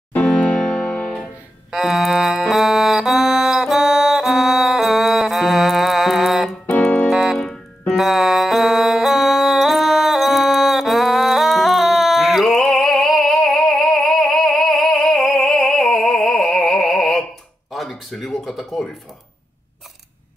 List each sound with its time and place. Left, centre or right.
0.2 s music: centre
1.7 s music: centre
7.1 s keyboard: centre
7.3 s music: centre
7.9 s music: centre
16.2 s music: centre
16.4 s music: centre
17.6 s a sound: centre